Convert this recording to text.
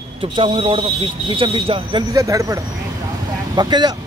चुपचाप वहीं रोड पर बीच बीच जा, जल्दी जा, धड़ पड़ भक्के जा।